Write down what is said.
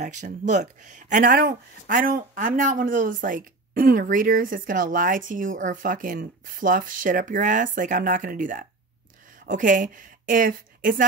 Look, and I'm not one of those like readers that's going to lie to you or fucking fluff shit up your ass. Like, I'm not going to do that. Okay? If it's not